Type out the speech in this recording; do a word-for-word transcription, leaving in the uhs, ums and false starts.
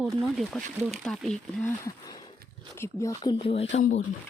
บนเนาะเดี๋ยวก็โดนตัดอีกนะ เก็บยอดขึ้นไปไว้ข้างบน